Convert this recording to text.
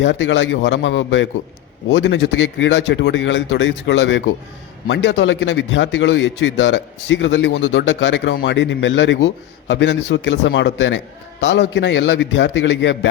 ವಿದ್ಯಾರ್ಥಿಗಳಾಗಿ ಹೊರಹೊಮ್ಮಬೇಕು. ಓದಿನ ಜೊತೆಗೆ ಕ್ರೀಡಾ ಚಟುವಟಿಕೆಗಳಲ್ಲಿ ತೊಡಗಿಸಿಕೊಳ್ಳಬೇಕು. ಮಂಡ್ಯ ತಾಲೂಕಿನ ವಿದ್ಯಾರ್ಥಿಗಳು ಹೆಚ್ಚು ಇದ್ದಾರೆ. ಶೀಘ್ರದಲ್ಲಿ ಒಂದು ದೊಡ್ಡ ಕಾರ್ಯಕ್ರಮ ಮಾಡಿ ನಿಮ್ಮೆಲ್ಲರಿಗೂ ಅಭಿನಂದಿಸುವ ಕೆಲಸ ಮಾಡುತ್ತೇನೆ. ತಾಲೂಕಿನ ಎಲ್ಲ ವಿದ್ಯಾರ್ಥಿಗಳಿಗೆ.